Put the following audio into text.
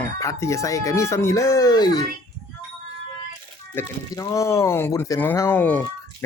ผักที่จะใส่ก็มีซ้ำนี้เลย แล้วก็นี่พี่น้องวุ้นเส้นของเฮา